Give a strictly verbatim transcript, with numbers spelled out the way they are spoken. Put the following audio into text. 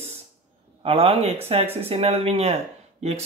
Along X axis என்ன எழுதுவீங்க? X.